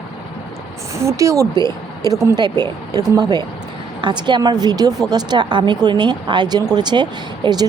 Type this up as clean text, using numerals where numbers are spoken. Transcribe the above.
ফুটে উঠবে এরকম টাইপের, এরকমভাবে। আজকে আমার ভিডিও ফোকাসটা আমি করিনি, আরেকজন করেছে, এর জন্য।